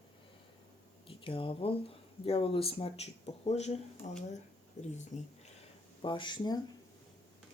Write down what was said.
Дьявол. Дьявол і смерть чуть похожі, але різні. Башня.